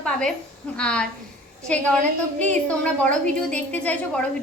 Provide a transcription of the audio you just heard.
পাবে। আর সেই কারণে তো প্লিজ তোমরা বড় ভিডিও দেখতে চাইছো, বড় ভিডিও।